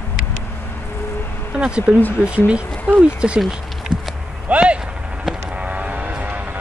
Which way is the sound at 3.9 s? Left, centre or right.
Centre.